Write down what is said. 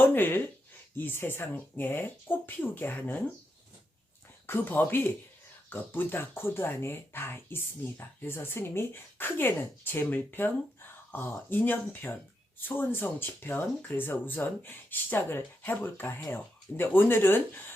을 이 세상에 꽃피우게 하는 그 법이 그 Buddha Code 안에 다 있습니다. 그래서 스님이 크게는 재물편, 인연편, 소원성취편, 그래서 우선 시작을 해볼까 해요. 근데 오늘은